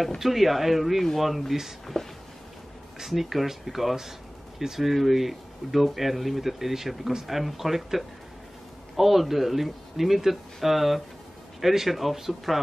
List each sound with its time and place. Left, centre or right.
0.2 s speech: centre
3.0 s speech: centre